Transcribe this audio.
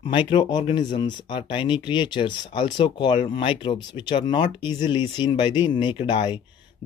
Microorganisms are tiny creatures, also called microbes, which are not easily seen by the naked eye.